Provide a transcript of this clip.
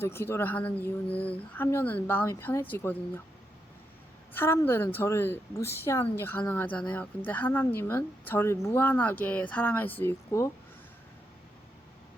기도를 하는 이유는 하면은 마음이 편해지거든요. 사람들은 저를 무시하는 게 가능하잖아요. 근데 하나님은 저를 무한하게 사랑할 수 있고.